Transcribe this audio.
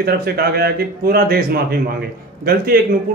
तरफ से कहा गया है कि पूरा देश माफी मांगे। गलती एक नूपुर।